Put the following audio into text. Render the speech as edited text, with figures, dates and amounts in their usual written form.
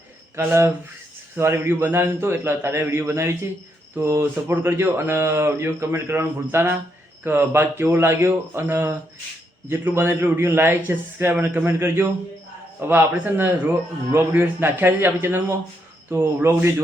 કાલે સવારે વિડીયો બનાવ્યો હતો, એટલે અત્યારે વિડીયો બનાવી છે. તો સપોર્ટ કરજો અને વિડીયો કમેન્ટ કરવાનું ભૂલતા ના કે ભાગ કેવો લાગ્યો, અને જેટલું બને એટલું વિડીયો લાઈક છે, સબસ્ક્રાઈબ અને કમેન્ટ કરજો. હવે આપણે છે ને વ્લોગ વિડીયો નાખ્યા છે આપણી ચેનલમાં, તો વ્લોગ વિડીયો.